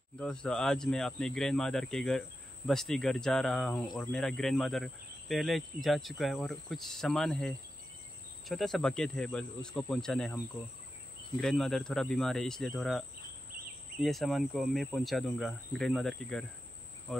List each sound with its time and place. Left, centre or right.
0.2 s speech: centre
11.4 s speech: centre
14.0 s speech: centre